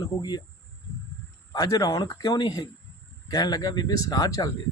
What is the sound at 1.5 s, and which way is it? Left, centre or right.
Speech, left.